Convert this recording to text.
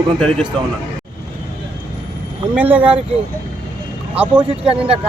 తెలియజేస్తా ఉన్నాను. ఎమ్మెల్యే గారికి ఆపోజిట్గా నిన్న.